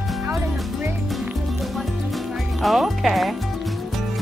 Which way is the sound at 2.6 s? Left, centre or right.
Centre.